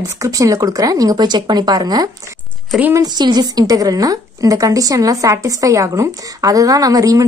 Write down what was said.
டிஸ்கிரிப்ஷன்ல கொடுக்குறேன், நீங்க போய் செக் பண்ணி பாருங்க. ரீமன் ஸ்டீல்ஜஸ் இன்டெகிரல்னா இந்த கண்டிஷன்லாம் சாட்டிஸ்ஃபை ஆகணும். அதை தான் நம்ம ரீமன்